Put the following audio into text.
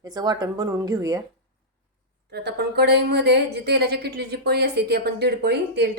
याचं वाटण बनवून घेऊया. तर आता आपण कढईमध्ये जी तेलाच्या किटलीची पळी असते ती आपण 1.5 पळी तेल.